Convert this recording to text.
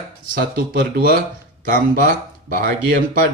1/2 tambah bahagi 4.